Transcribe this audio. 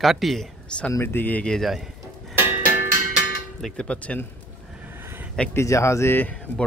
কাটিয়ে সামনের দিকে এগিয়ে যায়। দেখতে পাচ্ছেন একটি জাহাজে বড়।